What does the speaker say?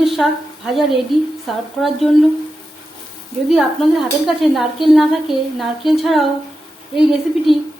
শাক ভাজা ready serve করার জন্য। যদি আপনাদের হাতের কাছে নারকেল না থাকে, নারকেল ছাড়াও এই রেসিপিটি।